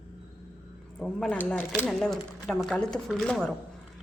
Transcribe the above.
ரொம்ப நல்லா இருக்குது. நல்ல ஒரு நம்ம கழுத்து ஃபுல்லும் வரும்.